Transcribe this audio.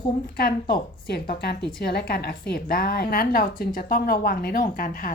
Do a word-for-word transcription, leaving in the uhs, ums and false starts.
คุ้มกันตกเสี่ยงต่อการติดเชื้อและการอักเสบได้ดังนั้นเราจึงจะต้องระวังในเรื่องของการทา